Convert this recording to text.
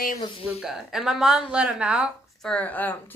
Name was Luca, and my mom let him out for to